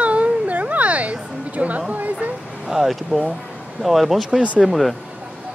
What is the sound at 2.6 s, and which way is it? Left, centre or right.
Speech, centre.